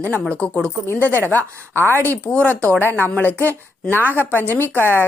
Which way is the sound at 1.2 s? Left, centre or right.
Left.